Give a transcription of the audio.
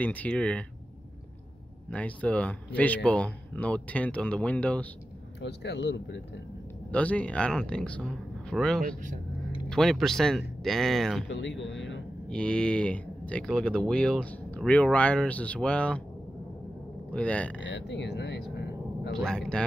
Interior. Nice fishbowl. No tint on the windows. Oh, it's got a little bit of tint. Does he? I don't think so. For real? 20%. 20%. Damn. Keep it legal, you know? Yeah. Take a look at the wheels. Real riders as well. Look at that. Yeah, that thing is nice, man. I like Blacked out.